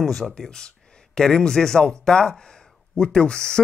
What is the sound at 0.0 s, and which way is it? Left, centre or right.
Speech, centre.